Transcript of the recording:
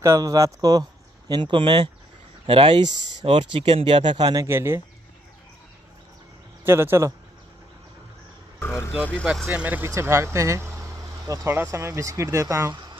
कल रात को इनको मैं राइस और चिकन दिया था खाने के लिए। चलो चलो। और जो भी बच्चे मेरे पीछे भागते हैं तो थोड़ा सा मैं बिस्किट देता हूँ।